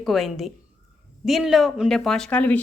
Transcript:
ఎక్కువైంది. దీనిలో ఉండే పోషకాల.